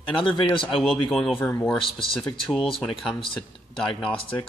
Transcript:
In other videos, I will be going over more specific tools when it comes to diagnostics.